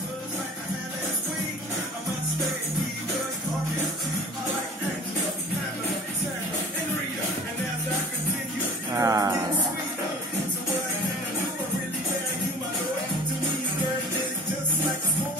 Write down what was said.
Ah.